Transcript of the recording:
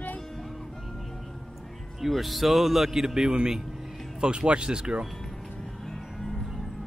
You are so lucky to be with me. Folks, watch this girl.